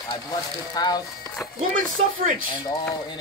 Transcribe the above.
I bless this house. Women's suffrage! And all in.